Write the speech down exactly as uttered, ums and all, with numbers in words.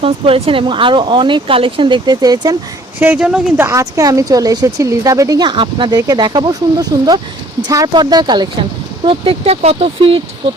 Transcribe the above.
করেছেন এবং আরও অনেক কালেকশন দেখতে চেয়েছেন, সেই জন্য কিন্তু আজকে আমি চলে এসেছি লিজা বেডিংয়ে। আপনাদেরকে দেখাবো সুন্দর সুন্দর ঝাড় পর্দার কালেকশন। প্রত্যেকটা কত ফিট।